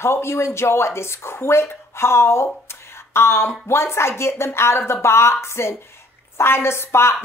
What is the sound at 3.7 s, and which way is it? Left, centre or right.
A woman's voice, left.